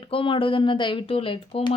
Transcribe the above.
Go ಮಾಡೋದನ್ನು ದಯವಿಟ್ಟು let go.